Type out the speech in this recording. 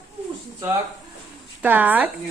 Так. Так. Ні.